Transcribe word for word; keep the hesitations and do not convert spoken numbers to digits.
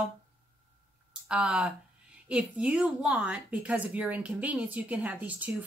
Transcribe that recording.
Uh, if you want, because of your inconvenience, you can have these two.